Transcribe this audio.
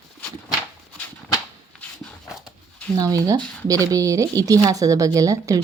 ನಾವೀಗ ಬೇರೆ ಬೇರೆ ಇತಿಹಾಸದ ಬಗ್ಗೆ ಎಲ್ಲ.